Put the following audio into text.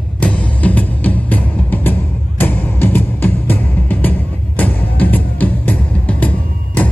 (no speech)